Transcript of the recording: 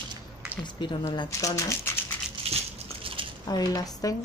Espironolactona. Ahí las tengo.